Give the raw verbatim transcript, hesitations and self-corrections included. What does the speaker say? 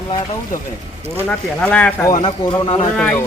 લાયા તા હું તમે? કોરોના પહેલા લાયા હતા. ઓ, આના કોરોના ના કોરોના. થયો.